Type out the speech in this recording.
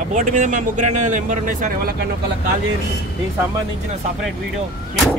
ఆ బోర్డు మీద మా ముగ్గురు అన్న నెంబర్ ఉన్నాయి సార్, ఎవరికన్నా ఒకళ్ళకి కాల్ చేయరు. దీనికి సంబంధించిన సపరేట్ వీడియో.